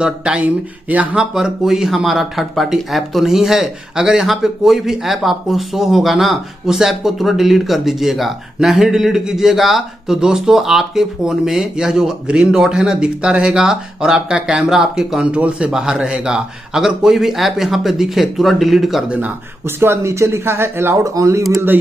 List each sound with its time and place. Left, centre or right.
0.0 s speech: centre
1.3 s speech: centre
19.0 s speech: right
19.8 s speech: right
21.0 s speech: right